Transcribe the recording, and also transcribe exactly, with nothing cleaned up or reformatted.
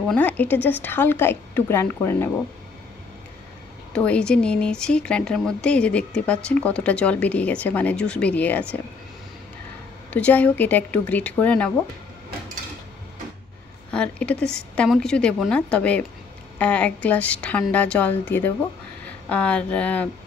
না, এটা জাস্ট হালকা একটু গ্রাইন্ড করে নেব। তো এই যে নিয়ে নিয়েছি গ্রাইন্ডারের মধ্যে, এই যে দেখতে পাচ্ছেন কতটা জল বেরিয়ে গেছে, মানে জুস বেরিয়ে গেছে। তো যাই হোক, এটা একটু গ্রিট করে নেব। আর এটাতে তেমন কিছু দেব না, তবে এক গ্লাস ঠান্ডা জল দিয়ে দেবো। আর।